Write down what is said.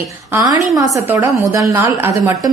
ஆனி மாசத்தோட முதல் நாள், அது மட்டும்.